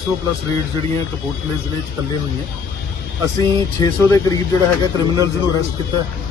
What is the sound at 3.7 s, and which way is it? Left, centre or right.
Speech, centre.